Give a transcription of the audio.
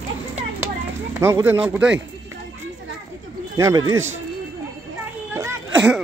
नकुदै नकुदै यहाँ भेटिस्।